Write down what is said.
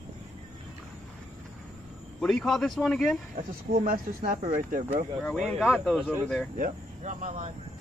What do you call this one again? That's a schoolmaster snapper right there, bro. Bro, we ain't got those over there. Yep. You're on my line.